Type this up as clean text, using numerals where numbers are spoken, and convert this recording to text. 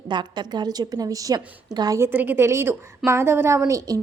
Doctor గారు చెప్పిన విషయం గాయత్రికి తెలియదు. మాధవరావుని.